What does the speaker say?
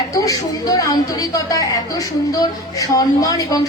এত সুন্দর আন্তরিকতা, এত সুন্দর সম্মান এবং।